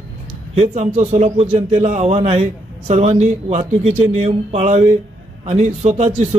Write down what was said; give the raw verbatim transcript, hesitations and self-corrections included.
हेच आमचं सोलापूर जनतेला आव्हान आहे. सर्वांनी वाहतुकीचे नियम पाळावे आणि स्वतःची.